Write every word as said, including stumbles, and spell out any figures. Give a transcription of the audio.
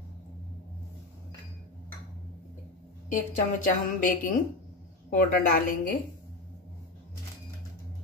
एक चम्मच हम बेकिंग पाउडर डालेंगे।